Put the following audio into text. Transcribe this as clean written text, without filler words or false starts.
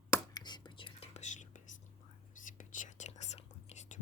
Всі печаті безшлюб'я знімаю, всі печаті на самотність.